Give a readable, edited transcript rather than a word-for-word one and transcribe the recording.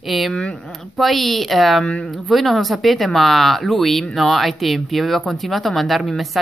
Poi voi non lo sapete, ma lui, no, ai tempi aveva continuato a mandarmi messaggi.